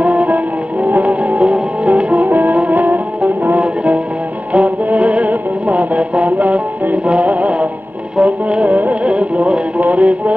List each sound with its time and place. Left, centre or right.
0.0 s music: right